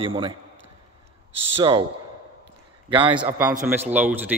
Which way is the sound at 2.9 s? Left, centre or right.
Centre.